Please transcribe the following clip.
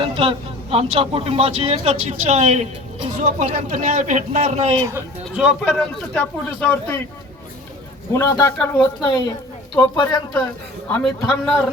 आमच्या कुटुंबाची एकच इच्छा आहे की जोपर्यंत न्याय भेटणार नाही, जोपर्यंत त्या पोलिसावरती गुन्हा दाखल होत नाही, तोपर्यंत आम्ही थांबणार.